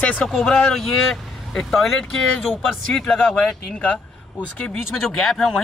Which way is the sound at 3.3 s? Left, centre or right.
Centre.